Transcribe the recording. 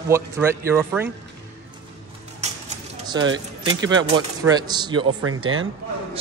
What threat you're offering. So think about what threats you're offering Dan.